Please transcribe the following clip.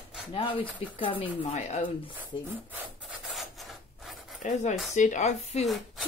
Now it's becoming my own thing. As I said, I feel